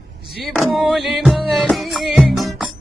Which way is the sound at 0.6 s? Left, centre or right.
Centre.